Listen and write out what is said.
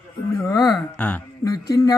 ఇప్పుడు నువ్వు చిన్న.